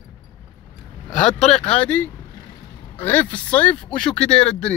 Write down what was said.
هاد الطريق هادي غير في الصيف وشو كي دايرة الدنيا.